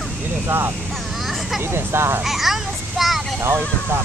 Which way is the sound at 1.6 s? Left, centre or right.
Right.